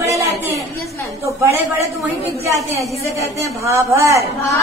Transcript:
बड़े लाते हैं। तो बड़े बड़े तो वहीं टिक जाते हैं, जिसे कहते हैं भाभर।